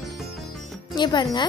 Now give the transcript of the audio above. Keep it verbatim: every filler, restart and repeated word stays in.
இங்கே பாருங்கள்.